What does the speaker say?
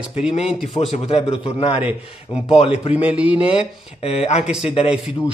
Esperimenti, forse potrebbero tornare un po' le prime linee, anche se darei fiducia.